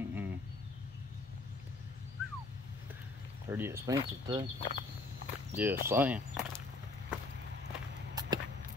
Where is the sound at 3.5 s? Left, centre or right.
Centre.